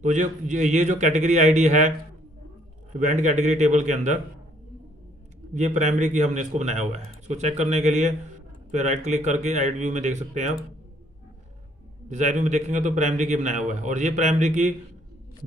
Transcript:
तो ये जो कैटेगरी आईडी है event category table के अंदर, ये प्राइमरी की हमने इसको बनाया हुआ है। इसको चेक करने के लिए फिर राइट क्लिक करके एडिट व्यू में देख सकते हैं आप, डिज़ाइन व्यू में देखेंगे तो प्राइमरी की बनाया हुआ है। और ये प्राइमरी की।